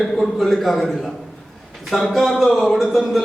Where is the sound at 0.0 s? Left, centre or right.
Centre.